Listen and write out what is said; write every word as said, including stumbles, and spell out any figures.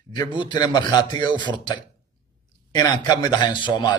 Jabuutina markhaatigay u furtay inaan ka mid ahayn Soomaaliya.